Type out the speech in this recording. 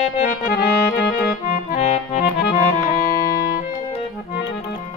(no speech)